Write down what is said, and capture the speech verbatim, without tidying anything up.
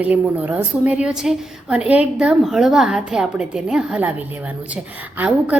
લીંબુનો રસ ઉમેર્યો છે અને એકદમ હળવા હાથે આપણે તેને હલાવી લેવાનું છે. આવું.